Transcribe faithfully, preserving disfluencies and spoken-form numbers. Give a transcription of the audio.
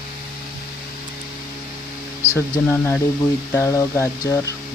ସଜନା ନାଡ଼ି, ବୋଇତାଳୁ, ଗାଜର।